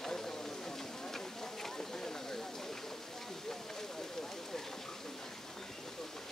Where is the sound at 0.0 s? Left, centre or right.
Centre.